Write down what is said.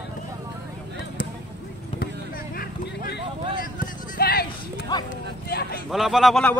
Bola, bola, bola.